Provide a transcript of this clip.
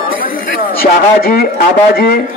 Shahaji Abaji.